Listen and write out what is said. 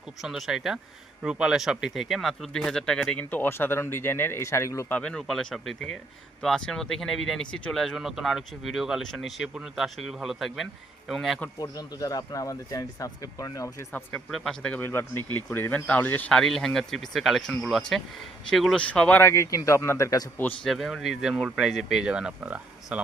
খুব সুন্দর শাড়িটা রূপালয় শপটি থেকে মাত্র 2000 টাকাতে কিন্তু অসাধারণ ডিজাইনের এই শাড়িগুলো পাবেন রূপালয় শপটি থেকে। তো আজকের মতো এখানে বিদায় নিচ্ছি, চলে আসবো নতুন আরও কিছু ভিডিও কালেকশন নিয়ে। সে পর্যন্ত আশা করি ভালো থাকবেন। এবং এখন পর্যন্ত যারা আপনারা আমাদের চ্যানেলটি সাবস্ক্রাইব করেননি অবশ্যই সাবস্ক্রাইব করে পাশে থাকা বেল বাটনটি ক্লিক করে দেবেন, তাহলে যে শাড়ি লেহেঙ্গা থ্রি পিসের কালেকশনগুলো আছে সেগুলো সবার আগে কিন্তু আপনাদের কাছে পৌঁছে যাবে এবং রিজনেবল প্রাইসে পেয়ে যাবেন আপনারা। সালাম।